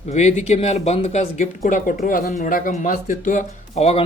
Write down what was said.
ವೇದಿಕೆ ಮೇಲೆ ಬಂದ್ ಕಾಸ್ ಗಿಫ್ಟ್ ಕೂಡ ಕೊಟ್ಟರು. ಅದನ್ನ ನೋಡಾಕ ಮಸ್ತ್ ಇತ್ತು ಅವಾಗ.